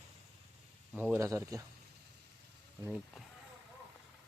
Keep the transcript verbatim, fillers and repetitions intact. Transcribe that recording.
मोहऱ्यासारख्या. आणि.